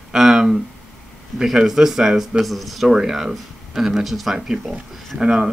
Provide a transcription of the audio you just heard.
Because this says this is the story of, and it mentions 5 people. And